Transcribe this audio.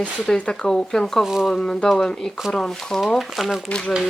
Jest tutaj taką piankowym dołem i koronką, a na górze